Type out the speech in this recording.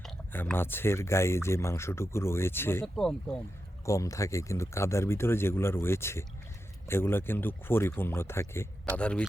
মাছের গায়ে যে মাংসটুকু রয়েছে কম কম কম থাকে, কিন্তু কাদার ভিতরে যেগুলো রয়েছে এগুলো কিন্তু পরিপূর্ণ থাকে। কাদার ভিতরে।